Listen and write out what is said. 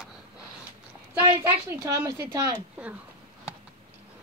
Sorry, it's actually time. I said time. Oh.